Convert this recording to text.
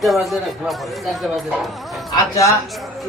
আচ্ছা।